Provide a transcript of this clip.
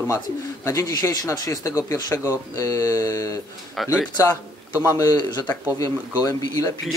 Informacji. Na dzień dzisiejszy, na 31 lipca, to mamy, że tak powiem, gołębi ile?